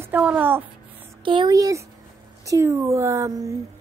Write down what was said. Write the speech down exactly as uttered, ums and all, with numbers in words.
Start off scariest to um.